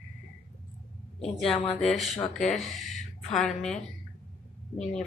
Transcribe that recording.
এই যে আমাদের শখের ফার্মের মিনি।